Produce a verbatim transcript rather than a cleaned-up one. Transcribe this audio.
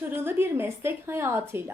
Başarılı bir meslek hayatıyla.